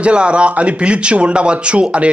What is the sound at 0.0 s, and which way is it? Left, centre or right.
Speech, right.